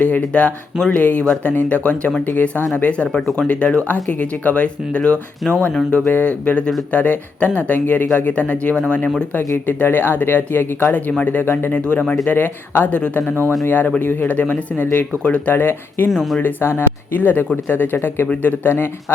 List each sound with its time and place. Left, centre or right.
0.0 s speech: left
9.6 s speech: left
11.7 s speech: left
15.5 s speech: left